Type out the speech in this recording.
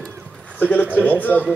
Ça galope très vite.